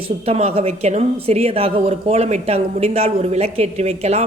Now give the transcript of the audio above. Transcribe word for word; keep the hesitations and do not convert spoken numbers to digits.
சுத்தமாக வைக்கணும். சிறியதாக ஒரு கோலமிட்டு அங்கு முடிந்தால் ஒரு விளக்கேற்றி வைக்கலாம்.